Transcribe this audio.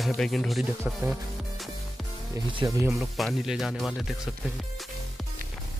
है बैगन ढोरी देख सकते हैं, यहीं से अभी हम लोग पानी ले जाने वाले देख सकते हैं।